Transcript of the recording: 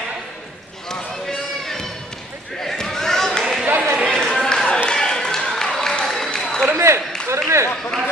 Let him in. Let him in.